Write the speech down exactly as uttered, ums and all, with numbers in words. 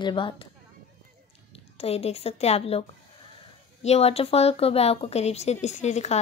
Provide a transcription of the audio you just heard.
बाद। तो ये देख सकते हैं आप लोग, ये वाटरफॉल को मैं आपको करीब से इसलिए दिखा।